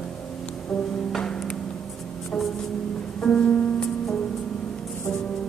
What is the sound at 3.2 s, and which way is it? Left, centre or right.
Music, centre.